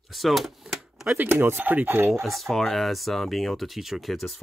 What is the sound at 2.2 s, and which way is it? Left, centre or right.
Speech, centre.